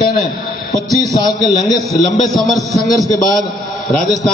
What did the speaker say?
25 साल के लंबे संघर्ष के बाद राजस्थान।